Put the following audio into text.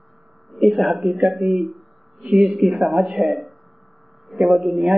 इस हकीकती चीज़ की समझ है कि वह दुनिया।